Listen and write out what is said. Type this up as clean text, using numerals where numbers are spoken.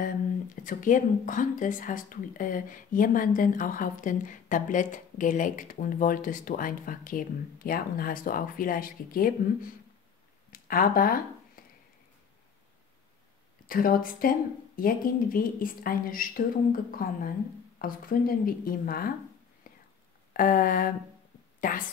zu geben konntest, hast du jemanden auch auf den Tablett gelegt und wolltest du einfach geben, ja, und hast du auch vielleicht gegeben, aber trotzdem irgendwie ist eine Störung gekommen, aus Gründen wie immer, dass